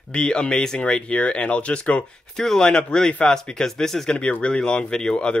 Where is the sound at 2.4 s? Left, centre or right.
Centre.